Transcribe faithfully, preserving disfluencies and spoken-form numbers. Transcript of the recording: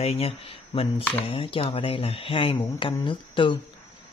Đây nha, mình sẽ cho vào đây là hai muỗng canh nước tương.